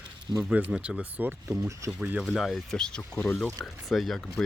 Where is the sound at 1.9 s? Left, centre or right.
Centre.